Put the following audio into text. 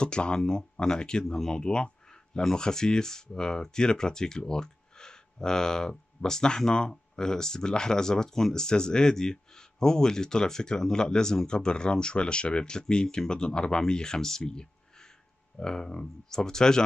تطلع عنه، أنا أكيد من هالموضوع لأنه خفيف، كتير pratique الاورج. بس نحن بالأحرى إذا بدكم أستاذ ايدي هو اللي طلع فكرة انه لا، لازم نكبر ال RAM شوي للشباب، 300 يمكن بدهم 400 500. فبتفاجئ.